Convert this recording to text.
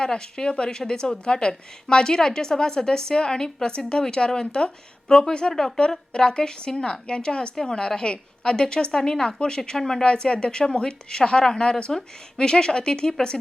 राष्ट्रीय परिषदेचं उद्घाटन माजी राज्यसभा सदस्य आणि प्रसिद्ध विचारवंत प्रोफेसर डॉक्टर राकेश सिन्हा यांच्या हस्ते होणार आहे. अध्यक्षस्थानी नागपूर शिक्षण मंडळाचे अध्यक्ष मोहित शहा राहणार असून विशेष अतिथी प्रसिद्ध.